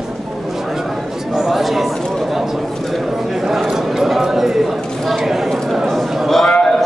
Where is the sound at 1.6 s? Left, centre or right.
Centre.